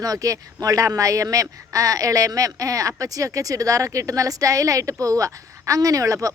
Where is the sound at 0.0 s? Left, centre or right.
Right.